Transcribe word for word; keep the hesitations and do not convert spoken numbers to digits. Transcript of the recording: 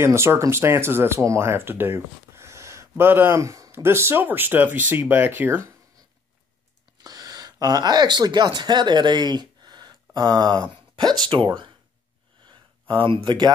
In the circumstances, that's what I'm gonna have to do. But um, this silver stuff you see back here, uh, I actually got that at a uh, pet store. Um, the guy